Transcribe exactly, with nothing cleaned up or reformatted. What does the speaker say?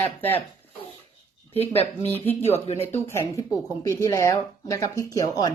บแซ่บ พริกแบบมีพริกหยวกอยู่ในตู้แข็งที่ปลูกของปีที่แล้ว แล้วก็พริกเขียวอ่อน